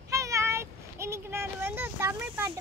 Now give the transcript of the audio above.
Hey guys, இன்னைக்கு நான் வந்து ஒரு தமிழ் பாட்டு.